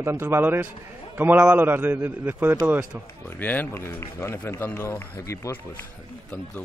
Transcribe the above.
Tantos valores, ¿cómo la valoras después de todo esto? Pues bien, porque se van enfrentando equipos, pues tanto.